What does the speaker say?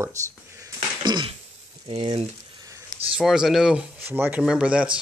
And as far as I know, from I can remember, that's